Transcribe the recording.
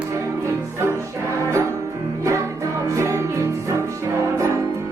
Mieć sąsiada, jak dobrze mieć sąsiada.